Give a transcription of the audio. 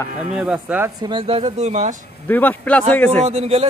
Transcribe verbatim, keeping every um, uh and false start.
হ্যাঁ, মেয়ে বাচ্চা সিমেজ দেওয়া দুই মাস। দুই মাস প্লাস হয়ে গেছে। পনেরো দিন গেলে।